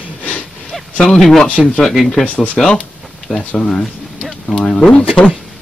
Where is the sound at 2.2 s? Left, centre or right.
Left.